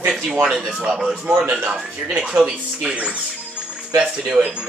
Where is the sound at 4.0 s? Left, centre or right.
Right.